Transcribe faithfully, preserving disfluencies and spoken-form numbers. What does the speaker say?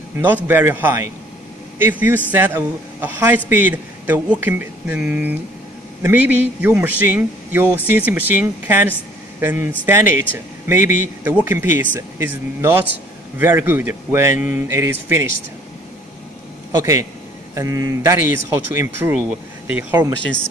not very high. If you set a, a high speed, the working, um, maybe your machine, your C N C machine can't um, stand it. Maybe the working piece is not very good when it is finished. Okay, and that is how to improve the whole machine speed.